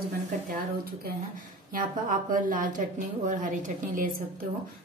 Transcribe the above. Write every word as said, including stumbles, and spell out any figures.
बनकर तैयार हो चुके हैं। यहाँ पर आप लाल चटनी और हरी चटनी ले सकते हो।